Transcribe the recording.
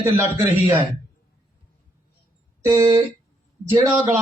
تے لٹک رہی ہے۔ تے جیہڑا۔